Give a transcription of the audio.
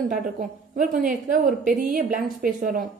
Dot இருக்கும். அப்புறம் கொஞ்ச நேரத்தில் ஒரு பெரிய பிளாங்க் ஸ்பேஸ் வரும்.